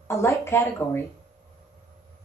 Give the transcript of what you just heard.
A like category.